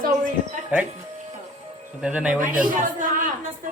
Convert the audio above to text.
Correct. So त्याचा नैवेद्य असतो.